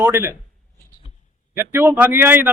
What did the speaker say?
റോഡിൽ ഏറ്റവും ഭംഗിയായി.